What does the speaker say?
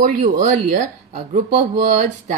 Told you earlier, a group of words that